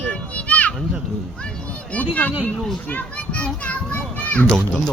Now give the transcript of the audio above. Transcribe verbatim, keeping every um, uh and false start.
어디 가냐, 일로 오지. 온다, 온다.